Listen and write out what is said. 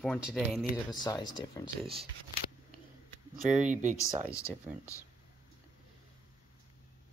Born today, and these are the size differences. Very big size difference.